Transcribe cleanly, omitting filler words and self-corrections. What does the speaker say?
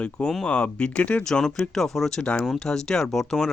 আলাইকুম। বিটগেটের জনপ্রিয় একটি অফার হচ্ছে ডায়মন্ড থার্সডে, আর বর্তমানে।